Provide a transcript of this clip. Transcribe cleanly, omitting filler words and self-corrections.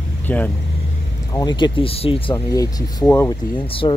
Again, I only get these seats on the AT4 with the insert.